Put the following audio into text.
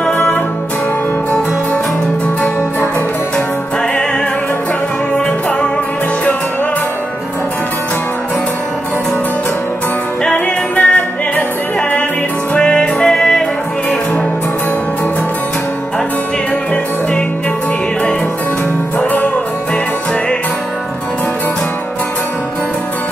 I am the crone upon the shore, and in madness it had its way. I still mistake the feelings for what they say.